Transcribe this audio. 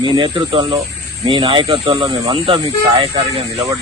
మీ నేతృత్వంలో, మీ నాయకత్వంలో మేమంతా మీకు సహాయకారిగా నిలబడ్డాం.